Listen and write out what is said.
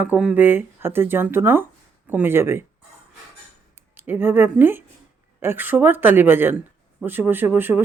কমবে, হাতের যন্ত্রণাও কমে যাবে। এভাবে আপনি 100 বার তালি বাজান, বসে বসে বসে বসে।